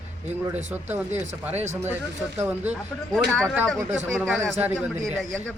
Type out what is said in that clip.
எங்களுடைய சொத்தை வந்து பறையர் சமுதாயத்தின் சொத்தை வந்து போலி பட்டா போட்டு சம்பந்தமாக விசாரணைக்கு வந்திருக்கேன்.